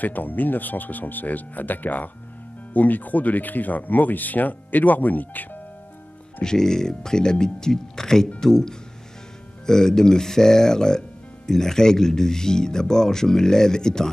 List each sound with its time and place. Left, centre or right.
0.0 s speech: left
6.4 s speech: centre